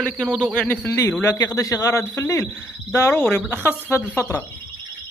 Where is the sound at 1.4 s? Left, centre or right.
Left.